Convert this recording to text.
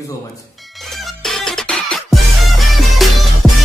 So much.